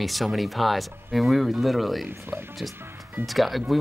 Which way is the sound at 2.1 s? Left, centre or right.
Right.